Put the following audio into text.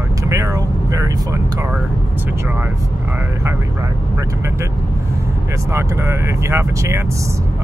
Camaro, very fun car to drive. I highly recommend it. It's not gonna, if you have a chance,